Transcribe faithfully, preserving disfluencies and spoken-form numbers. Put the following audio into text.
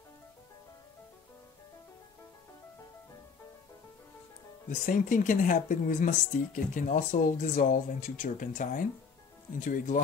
The same thing can happen with mastic. It can also dissolve into turpentine, into a gloss.